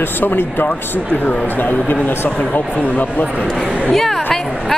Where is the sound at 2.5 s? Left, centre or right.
Left.